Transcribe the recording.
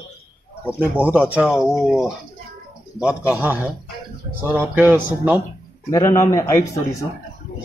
आपने बहुत अच्छा वो बात कहा है। सर, आपके शुभ नाम? मेरा नाम है आइट सोरिसो।